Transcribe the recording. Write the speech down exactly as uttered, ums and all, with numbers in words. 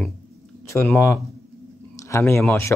چون ما همه ما.